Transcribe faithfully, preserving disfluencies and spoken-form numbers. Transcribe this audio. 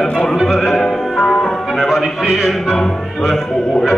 Volver, me va diciendo se fue.